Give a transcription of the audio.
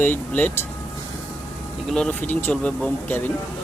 8 blade, এগুলোরও fitting চলবে bomb cabin.